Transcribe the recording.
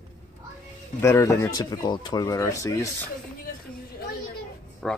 Better than your typical Toyride RCs.